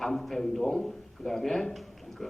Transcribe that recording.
반부패 운동, 그 다음에 그